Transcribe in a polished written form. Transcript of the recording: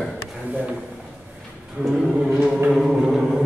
And then.